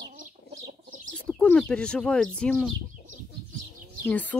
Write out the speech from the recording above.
И спокойно переживают зиму, несут.